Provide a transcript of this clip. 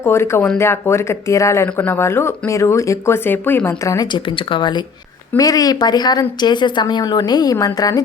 కోరిక ఉంది, ఆ కోరిక తీరాలి అనుకున్న వాళ్ళు మీరు ఎక్కువసేపు ఈ మంత్రాన్ని జపించుకోవాలి. మీరు ఈ పరిహారం చేసే సమయంలోనే ఈ మంత్రాన్ని